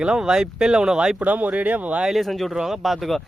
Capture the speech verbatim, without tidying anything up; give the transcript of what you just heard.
இதெல்லாம் வாய்ப்பே இல்லை, உன்னை வாய்ப்பிடாமல் ஒரேடியாக வாயிலே செஞ்சு விட்ருவாங்க, பார்த்துக்கோ.